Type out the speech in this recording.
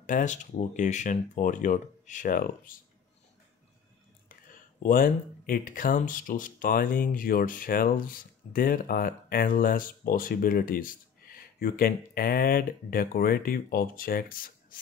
best location for your shelves. When it comes to styling your shelves, there are endless possibilities. You can add decorative objects.